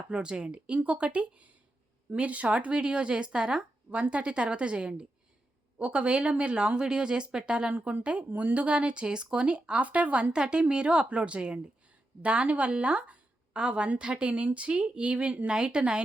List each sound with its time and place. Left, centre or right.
0.1 s a woman's voice: right
0.9 s a woman's voice: right
7.7 s a woman's voice: right
10.3 s a woman's voice: centre